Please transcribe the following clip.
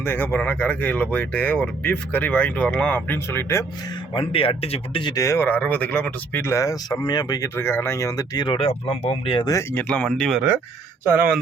வந்து எங்கே போகிறேன்னா கரக்கையில் போயிட்டு ஒரு பீஃப் கறி வாங்கிட்டு வரலாம் அப்படின்னு சொல்லிட்டு வண்டி அடிச்சு பிடிச்சிட்டு ஒரு 60 கிலோமீட்டர் ஸ்பீடில் செம்மையாக போய்கிட்டு இருக்கேன். ஆனால் இங்கே வந்து டீ ரோடு அப்படிலாம் போக முடியாது, இங்கிட்டலாம் வண்டி வரும். ஸோ அதெல்லாம் வந்து.